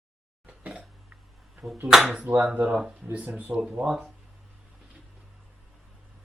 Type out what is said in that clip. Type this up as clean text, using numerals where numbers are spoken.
Потужність блендера 800 Вт.